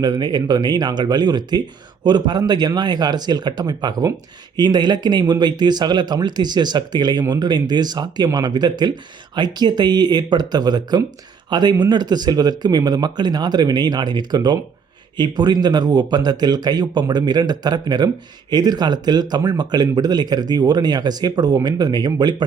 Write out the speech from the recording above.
என்பதனை நாங்கள் வலியுறுத்தி ஒரு பரந்த ஜனநாயக அரசியல் கட்டமைப்பாகவும் இந்த இலக்கினை முன்வைத்து சகல தமிழ் தேசிய சக்திகளையும் ஒன்றிணைந்து சாத்தியமான விதத்தில் ஐக்கியத்தை ஏற்படுத்துவதற்கும் அதை முன்னெடுத்து செல்வதற்கும் எமது மக்களின் ஆதரவினை நாடி நிற்கின்றோம். இப்புரிந்துணர்வு ஒப்பந்தத்தில் கையொப்பமிடும் இரண்டு தரப்பினரும் எதிர்காலத்தில் தமிழ் மக்களின் விடுதலை கருதி ஓரணியாக செயற்படுவோம் என்பதனையும் வெளிப்பட.